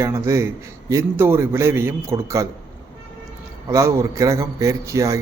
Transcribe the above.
எந்த ஒரு விளைவையும் கொடுக்காது. அதாவது ஒரு கிரகம் பெயர்ச்சியாகி.